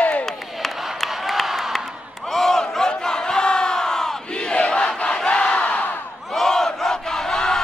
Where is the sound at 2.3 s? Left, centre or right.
Centre.